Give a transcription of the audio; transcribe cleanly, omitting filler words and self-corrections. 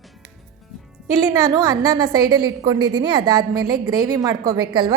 ಇಲ್ಲಿ ನಾನು ಅನ್ನನ ಸೈಡಲ್ಲಿ ಇಟ್ಕೊಂಡಿದ್ದೀನಿ. ಅದಾದಮೇಲೆ ಗ್ರೇವಿ ಮಾಡ್ಕೋಬೇಕಲ್ವ.